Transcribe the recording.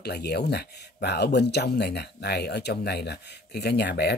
Là dẻo nè. Và ở bên trong này nè, đây ở trong này là khi cả nhà bẻ.